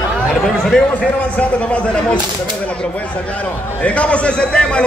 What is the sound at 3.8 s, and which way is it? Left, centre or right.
A man's voice, left.